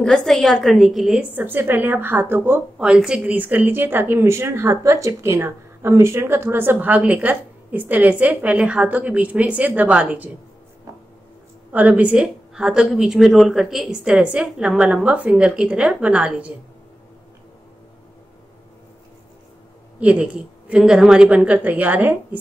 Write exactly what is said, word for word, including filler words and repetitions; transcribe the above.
Fingers तैयार करने के लिए सबसे पहले आप हाथों को ऑयल से ग्रीस कर लीजिए ताकि मिश्रण हाथ पर चिपके ना। अब मिश्रण का थोड़ा सा भाग लेकर इस तरह से पहले हाथों के बीच में इसे दबा लीजिए और अब इसे हाथों के बीच में रोल करके इस तरह से लंबा लंबा फिंगर की तरह बना लीजिए। ये देखिए, फिंगर हमारी बनकर तैयार है।